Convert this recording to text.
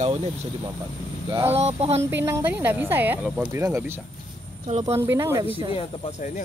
Daunnya bisa dimanfaatkan juga. Kalau pohon pinang tadi nggak bisa ya? Kalau pohon pinang nggak bisa. Kalau pohon pinang nggak bisa. Di sini yang tempat saya ini.